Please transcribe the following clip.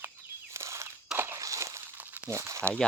เนี่ยขายย